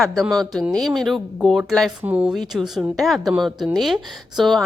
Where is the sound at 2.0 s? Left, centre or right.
Centre.